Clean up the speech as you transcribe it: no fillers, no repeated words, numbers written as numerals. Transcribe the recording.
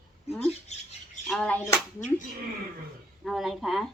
หืม เอาอะไรลูกหืม เอาอะไรคะ?